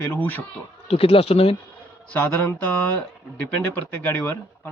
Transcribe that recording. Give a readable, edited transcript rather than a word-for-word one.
Fail होऊ शकतो. तो कितला असतो नवीन? साधारणतः डिपेंड आहे प्रत्येक गाडीवर पण.